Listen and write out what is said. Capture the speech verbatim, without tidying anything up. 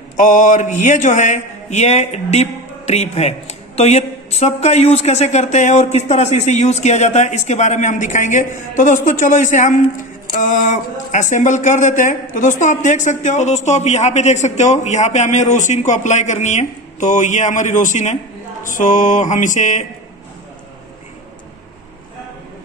और ये जो है ये डिप ट्रिप है। तो ये सबका यूज कैसे करते हैं और किस तरह से इसे यूज किया जाता है इसके बारे में हम दिखाएंगे। तो दोस्तों चलो इसे हम असेंबल कर देते हैं। तो दोस्तों आप देख सकते हो, तो दोस्तों आप यहाँ पे देख सकते हो, यहाँ पे हमें रोसिन को अप्लाई करनी है। तो ये हमारी रोसिन है। सो हम इसे।